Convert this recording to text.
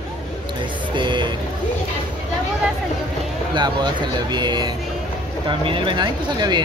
La boda salió bien. La boda salió bien. También el venadito salió bien.